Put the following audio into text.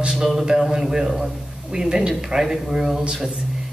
Lolabelle and Will. And we invented private worlds with